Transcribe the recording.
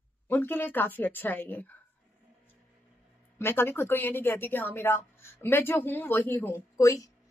उनके लिए काफी अच्छा है ये। मैं कभी खुद को ये नहीं कहती कि हाँ मैं जो हूँ वही हूँ, कोई।